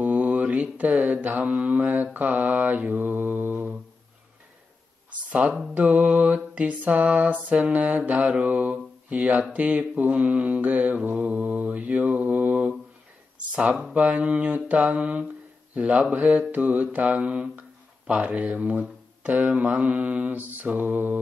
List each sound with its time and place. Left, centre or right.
0.0 s mantra: right
5.8 s mantra: right
13.5 s speech: centre
13.9 s mantra: centre